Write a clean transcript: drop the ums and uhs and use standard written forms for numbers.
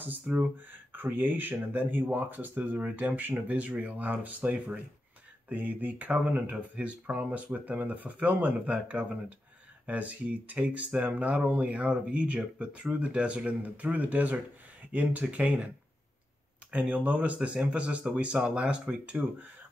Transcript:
Us through creation, and then he walks us through the redemption of Israel out of slavery, the covenant of his promise with them and the fulfillment of that covenant as he takes them not only out of Egypt, but through the desert and through the desert into Canaan. And you'll notice this emphasis that we saw last week too,